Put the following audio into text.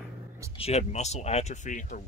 She had muscle atrophy. Her